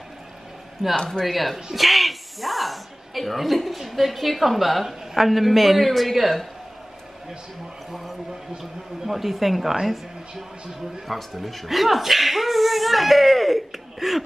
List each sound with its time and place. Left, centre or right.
0.9 s speech: centre
1.2 s a woman's voice: centre
1.7 s a sound: centre
3.8 s a woman's voice: centre
7.9 s a woman's voice: centre